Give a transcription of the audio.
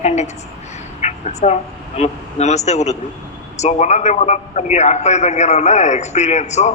ಖಂಡಿತ sir. So ನಮಸ್ತೆ ಗುರುಜಿ. So ಒಂದೊಂದೇ ಒಂದೊಂದು ನನಗೆ ಆಗ್ತಾ ಇದ್ದಂಗೆ ನನ್ನ ಎಕ್ಸ್ಪೀರಿಯನ್ಸ್.